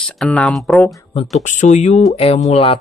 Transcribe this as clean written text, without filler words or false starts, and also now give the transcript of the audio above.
X6 Pro untuk Suyu emulator.